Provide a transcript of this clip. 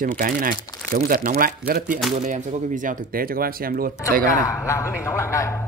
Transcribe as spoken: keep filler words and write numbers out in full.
Trên một cái như này, chống giật nóng lạnh rất là tiện luôn. Đây em sẽ có cái video thực tế cho các bác xem luôn. Đây các bác này. Làm cái bình nóng lạnh này.